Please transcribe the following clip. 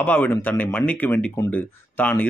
பாபாவிடம் தன்னை மன்னிக்க வேண்டிக் கொண்டு தான்.